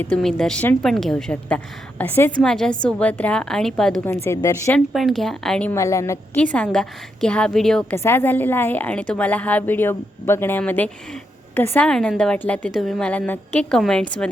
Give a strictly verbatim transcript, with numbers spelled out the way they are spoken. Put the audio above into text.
तुम्ही दर्शन पण घेऊ शकता. असेच माझ्यासोबत राहा आणि पादुकांचे दर्शन पण घ्या आणि मला नक्की सांगा की हा व्हिडिओ कसा झालेला आहे आणि तुम्हाला हा व्हिडिओ बघण्यामध्ये कसा आनंद वाटला ते तुम्ही मला नक्की कमेंट्समध्ये.